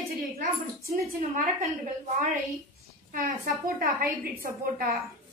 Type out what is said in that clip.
செடி வைக்கலாம். அப்புறம் சின்ன சின்ன மரக்கன்றுகள், வாழை, சப்போட்டா, ஹைபிரிட் சப்போட்டா.